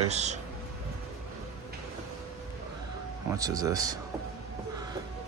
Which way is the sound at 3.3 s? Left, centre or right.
Centre.